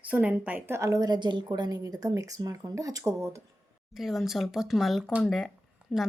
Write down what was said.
So ನೆನಪಾಯ್ತು, aloe vera gel ಕೂಡ ನೀವು ಇದಕ್ಕೆ ಮಿಕ್ಸ್ ಮಾಡಿಕೊಂಡು ಹಚ್ಕೋಬೋದು ಅಂತೇಳಿ ಒಂದು ಸ್ವಲ್ಪ ಹೊತ್ತು ಮಲ್ಕೊಂಡೆ. ನಾನು.